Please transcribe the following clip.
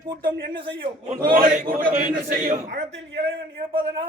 கூட்டம் என்ன செய்யும்? உன் கோழை கூட்டம் என்ன செய்யும்? அகத்தில் இறைவன் இருப்பதனால்.